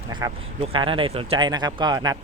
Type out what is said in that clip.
นะครับ ลูกค้าท่านใดสนใจนะครับ ก็นัด